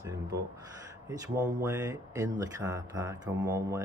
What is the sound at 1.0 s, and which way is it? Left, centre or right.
Speech, centre.